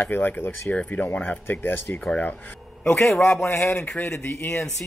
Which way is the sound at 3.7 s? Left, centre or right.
Left.